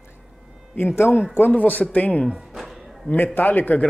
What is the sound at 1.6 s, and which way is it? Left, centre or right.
Speech, left.